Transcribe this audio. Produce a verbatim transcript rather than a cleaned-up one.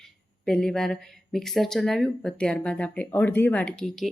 પહેલી વાર મિક્સર ચલાવ્યું, ત્યારબાદ આપણે અડધી વાટકી કે.